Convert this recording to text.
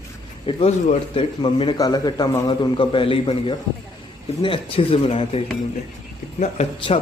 It was worth it. Mummy ने काला खट्टा मांगा तो उनका पहले ही बन गया। कितने अच्छे से बनाया था इन्होंने, कितना अच्छा।